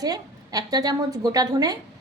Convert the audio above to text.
1 চা চামচ গোটা ধনে।